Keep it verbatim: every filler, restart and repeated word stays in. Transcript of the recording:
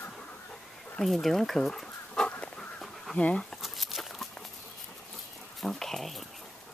What are you doing, Coop? Huh? Okay.